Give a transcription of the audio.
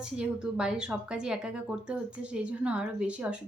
যেহেতু বাড়ির সব কাজই একা একা করতে হচ্ছে, সেই জন্য আরও বেশি অসুবিধা।